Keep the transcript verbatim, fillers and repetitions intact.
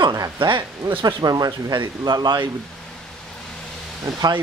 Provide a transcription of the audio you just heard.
Can't have that, especially when once we've had it laid and paved.